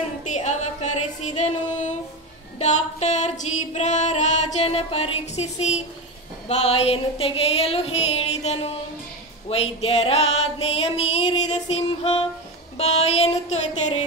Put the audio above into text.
ಅವಕರಿಸಿದನು. Doctor zebra ರಾಜನ ಪರೀಕ್ಷಿಸಿ ಬಾಯನ್ನು ತೆಗೆಯಲು ಹೇಳಿದನು. ವೈದ್ಯರಾಜ್ಞೆಯ ಮೀರಿದ ಸಿಂಹ ಬಾಯನ್ನು ತೆರೆದು.